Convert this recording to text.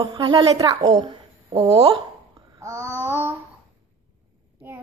Haz la letra O. O. O.